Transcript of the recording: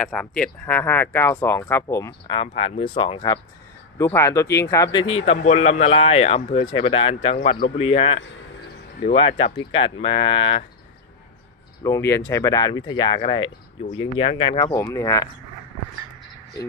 8375592 ครับผมอาร์มผ่านมือ 2 ครับ ดูผ่านตัวจริงครับได้ที่ตำบลลำนาลายอำเภอชัยบาดาลจังหวัดลพบุรีฮะ หรือว่าจับพิกัดมา โรงเรียนชัยบาดาลวิทยาก็ได้ อยู่เยื้องๆกันครับผมนี่ฮะ